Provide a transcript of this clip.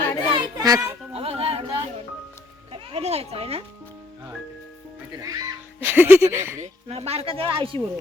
हा. बारका जवळ आयशी बरोबर.